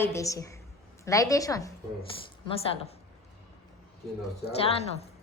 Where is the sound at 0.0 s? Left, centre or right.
Centre.